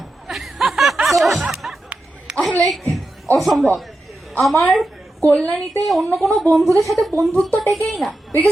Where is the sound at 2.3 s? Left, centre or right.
Centre.